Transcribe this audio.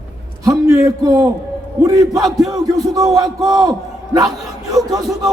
합류했고 우리 박태우 교수도 왔고 라경유 교수도.